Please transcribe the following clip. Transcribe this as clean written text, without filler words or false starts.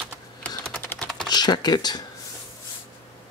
Check it.